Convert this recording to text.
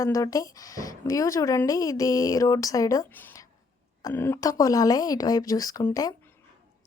తోటి వ్యూ చూడండి, ఇది రోడ్ సైడ్ అంతా పొలాలే ఇటువైపు చూసుకుంటే.